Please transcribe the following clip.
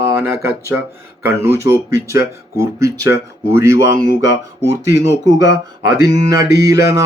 കച്ച കണ്ണു ചോപ്പിച്ച് കൂർപ്പിച്ച് ഊരി വാങ്ങുക ഊർത്തി നോക്കുക അതിനടിയില.